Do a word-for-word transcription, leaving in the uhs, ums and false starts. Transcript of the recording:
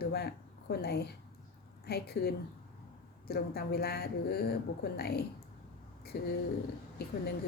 ดูว่าคนไหน ให้คืน ตรงตามเวลาหรือบุคคลไหน คืออีกคนหนึ่งคือ